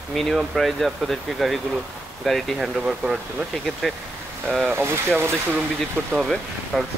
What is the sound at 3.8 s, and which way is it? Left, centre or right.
Speech, centre.